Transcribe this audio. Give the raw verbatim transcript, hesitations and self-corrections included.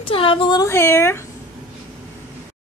To have a little hair.